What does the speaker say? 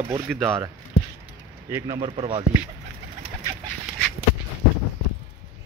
बुर्गदार है, एक नंबर परवाजी।